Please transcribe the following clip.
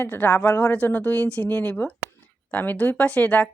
Rubber ঘরের জন্য 2 ইঞ্চি নিয়ে নিব। তো আমি দুই পাশে দাগ।